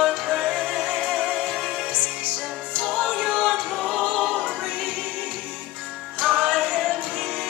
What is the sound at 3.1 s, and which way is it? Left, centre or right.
Music, centre.